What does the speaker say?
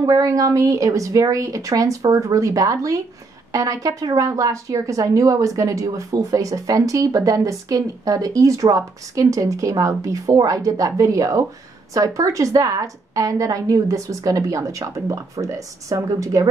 Wearing on me. It transferred really badly. And I kept it around last year because I knew I was going to do a full face of Fenty, but then the Eaze Drop skin tint came out before I did that video. So I purchased that, and then I knew this was going to be on the chopping block for this. So I'm going to get rid